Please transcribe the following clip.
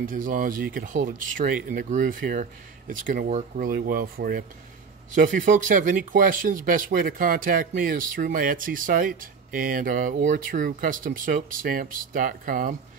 As long as you can hold it straight in the groove here, it's going to work really well for you. So if you folks have any questions, best way to contact me is through my Etsy site and or through customsoapstamps.com.